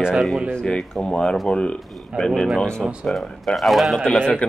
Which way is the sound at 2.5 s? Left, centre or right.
Centre.